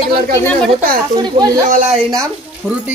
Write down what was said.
लड़का विनर होता है तो उनको मिलने वाला है इनाम फ्रूटी।